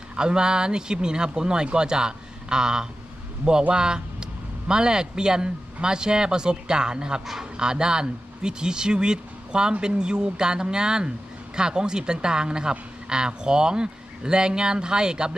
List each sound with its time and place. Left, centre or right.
0.2 s speech: centre